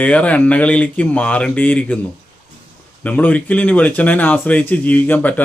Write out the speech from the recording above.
വേറെ എണ്ണകളിലേക്ക് മാറേണ്ടിയിരിക്കുന്നു. നമ്മൾ ഒരിക്കലും ഇനി വെളിച്ചെണ്ണയെ ആശ്രയിച്ച് ജീവിക്കാൻ പറ്റാത്ത.